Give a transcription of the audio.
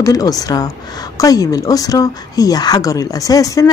الأسرة. قيم الأسرة هي حجر الأساس.